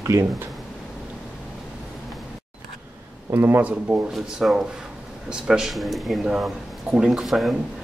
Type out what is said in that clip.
Clean it. On the motherboard itself, especially in a cooling fan,